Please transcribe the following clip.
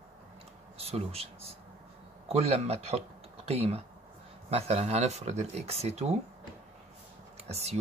Solutions. كل لما تحط قيمة، مثلا هنفرض ال x 2.